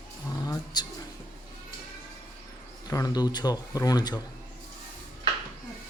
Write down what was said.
5, 3 2 6, ઋણ 6.